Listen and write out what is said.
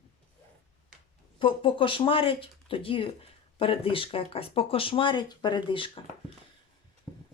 Покошмарять, тоді передишка якась. Покошмарять, передишка.